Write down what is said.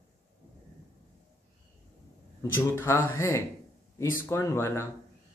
जूता है इस्कॉन वाला।